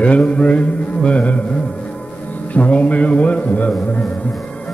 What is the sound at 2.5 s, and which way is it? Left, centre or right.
Mantra, left.